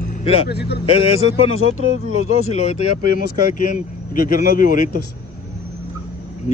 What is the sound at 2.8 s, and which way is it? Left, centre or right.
Speech, left.